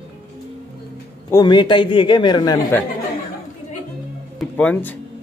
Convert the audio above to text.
ओ मेटाइदिए क्या मेरो नाम त। पञ्च।